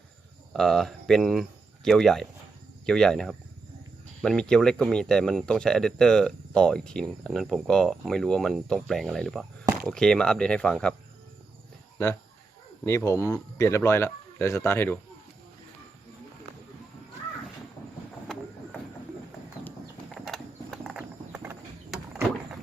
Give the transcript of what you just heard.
เป็นเกลียวใหญ่ เกลียวใหญ่นะครับ มันมีเกลียวเล็กก็มีแต่มันต้องใช้อะแดปเตอร์ต่ออีกทีนึงอันนั้นผมก็ไม่รู้ว่ามันต้องแปลงอะไรหรือเปล่า โอเคมาอัปเดตให้ฟังครับ นะ นี่ผมเปลี่ยนเรียบร้อยแล้ว เดี๋ยวสตาร์ทให้ดู